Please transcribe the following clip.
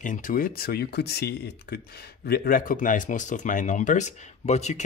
into it, so you could see it could recognize most of my numbers, but you